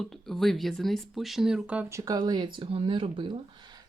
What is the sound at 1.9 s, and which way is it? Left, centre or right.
Speech, right.